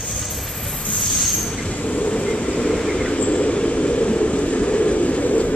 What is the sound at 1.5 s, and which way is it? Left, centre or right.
Train, left.